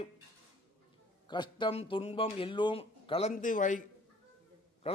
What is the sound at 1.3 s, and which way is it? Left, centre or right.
A man's voice, centre.